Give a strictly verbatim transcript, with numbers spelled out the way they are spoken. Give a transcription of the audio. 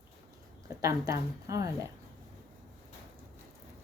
ก็ตำตามเฮานั่นแหละ